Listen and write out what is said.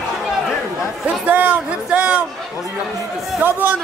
Hips down, hips down. Double under.